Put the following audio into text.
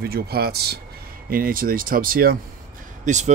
Individual parts in each of these tubs here. This